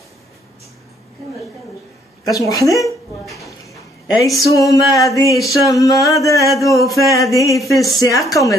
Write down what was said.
Kemmel, kemmel. Qa-cem weḥdi? Aysum ad icemmeḍ, aduf ad ifessi. Aqa-wem.